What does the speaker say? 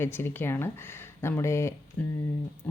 വെച്ചിരിക്കുകയാണ്. നമ്മുടെ.